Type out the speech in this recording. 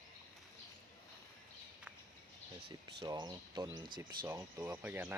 12 ตน 12 ตัวพญานาค